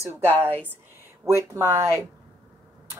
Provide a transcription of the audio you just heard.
Guys, with my